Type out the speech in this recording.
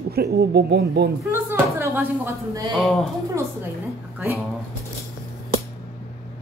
그래, 뭔. 플러스마트라고 하신 것 같은데 홈플러스가 있네 가까이. 아.